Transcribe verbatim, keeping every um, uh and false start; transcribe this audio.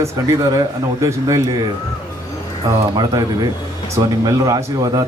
ಕಂಡಿದ್ದಾರೆ ಅನ್ನೋ ಉದ್ದೇಶದಿಂದ ಇಲ್ಲಿ ಆ, ಮಾಡ್ತಾ ಇದ್ದೀವಿ. ಸೊ ನಿಮ್ಮೆಲ್ಲರ ಆಶೀರ್ವಾದ.